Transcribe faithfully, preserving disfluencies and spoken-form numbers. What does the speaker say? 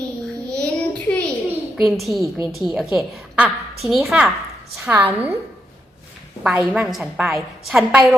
Green tea. Green tea, green tea. โอเค อ่ะ ทีนี้ค่ะ ฉันไปมั่งฉันไป ฉันไป